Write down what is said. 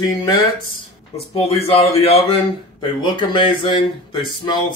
Minutes. Let's pull these out of the oven. They look amazing. They smell